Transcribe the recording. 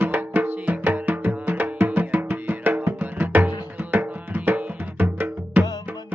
خوشي ڪر جاڻي، اچي رهبر ٿيندو ساڻي.